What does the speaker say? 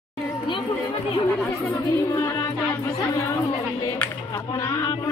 ଆପଣା।